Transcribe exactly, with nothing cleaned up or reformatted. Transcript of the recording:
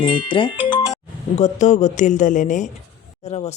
ಸ್ನೇಹಿತರೆ, ಗೊತ್ತೋ ಗೊತ್ತಿಲ್ದಲೇ ಥರ.